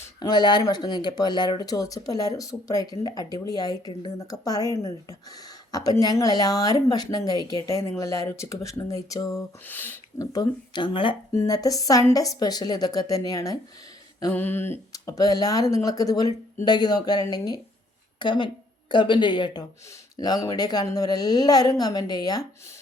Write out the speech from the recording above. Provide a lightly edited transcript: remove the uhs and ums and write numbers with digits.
ഞങ്ങളെല്ലാവരും ഭക്ഷണം കഴിക്കും. അപ്പോൾ എല്ലാവരോടും ചോദിച്ചപ്പോൾ എല്ലാവരും സൂപ്പറായിട്ടുണ്ട്, അടിപൊളിയായിട്ടുണ്ട് എന്നൊക്കെ പറയുന്നുണ്ട് കേട്ടോ. അപ്പം ഞങ്ങളെല്ലാവരും ഭക്ഷണം കഴിക്കട്ടെ. നിങ്ങളെല്ലാവരും ഉച്ചയ്ക്ക് ഭക്ഷണം കഴിച്ചോ? അപ്പം ഞങ്ങളെ ഇന്നത്തെ സൺഡേ സ്പെഷ്യൽ ഇതൊക്കെ തന്നെയാണ്. അപ്പോൾ എല്ലാവരും നിങ്ങളൊക്കെ ഇതുപോലെ ഉണ്ടാക്കി നോക്കാനുണ്ടെങ്കിൽ കമൻറ്റ് ചെയ്യുക കേട്ടോ. ലോങ് വീഡിയോ കാണുന്നവരെല്ലാവരും കമൻറ്റ് ചെയ്യുക.